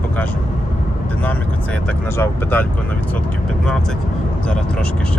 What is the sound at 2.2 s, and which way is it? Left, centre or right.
Speech, centre.